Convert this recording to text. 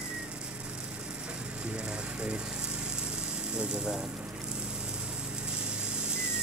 Be in our face. Look at that.